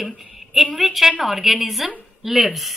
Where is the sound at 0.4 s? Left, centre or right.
Centre.